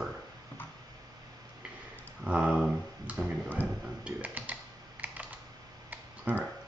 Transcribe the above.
I'm going to go ahead and undo that. All right.